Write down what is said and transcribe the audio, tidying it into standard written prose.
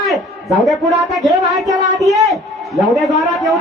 जाऊ दे पुढे आता, घे बाहेरच्या आत ये, येऊ दे जोरात, येऊ.